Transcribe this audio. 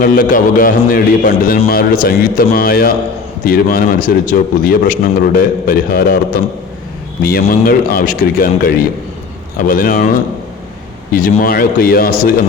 ങ്ങളിലൊക്കെ അവഗാഹം നേടിയ പണ്ഡിതന്മാരുടെ സംയുക്തമായ തീരുമാനമനുസരിച്ചോ പുതിയ പ്രശ്നങ്ങളുടെ പരിഹാരാർത്ഥം നിയമങ്ങൾ ആവിഷ്കരിക്കാൻ കഴിയും. അപ്പോൾ അതിനാണ് ഇജ്മാ, ഖിയാസ് എന്ന.